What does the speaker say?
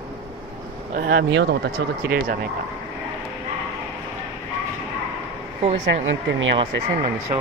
あ、見ようと思ったらちょうど切れるじゃないか。神戸線運転見合わせ、線路に障